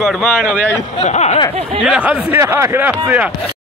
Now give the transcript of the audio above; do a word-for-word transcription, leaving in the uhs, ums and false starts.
Hermano, de ahí. Gracias, gracias.